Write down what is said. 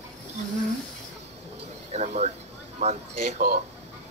And a Montejo.